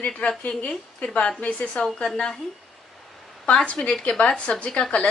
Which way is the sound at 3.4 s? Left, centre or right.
Left.